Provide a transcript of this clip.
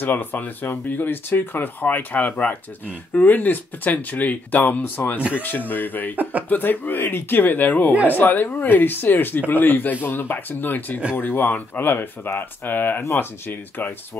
A lot of fun in this film, but you've got these two kind of high caliber actors who are in this potentially dumb science fiction movie, but they really give it their all. It's like they really seriously believe they've gone back to 1941. I love it for that. And Martin Sheen is great as